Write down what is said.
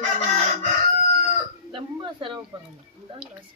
ரொம்ப சிரமப்படுறேன்.